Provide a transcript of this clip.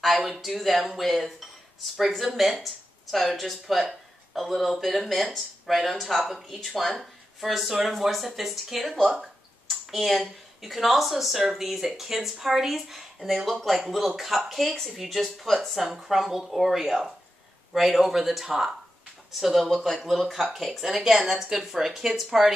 I would do them with sprigs of mint. So I would just put a little bit of mint right on top of each one for a sort of more sophisticated look. And you can also serve these at kids' parties, and they look like little cupcakes if you just put some crumbled Oreo right over the top. So they'll look like little cupcakes. And again, that's good for a kids' party.